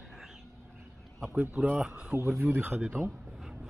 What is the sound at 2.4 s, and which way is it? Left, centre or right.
Speech, right.